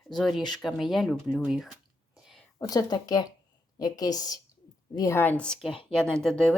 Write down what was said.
З орішками, я люблю їх. Оце таке якесь віганське. Я не додивилася.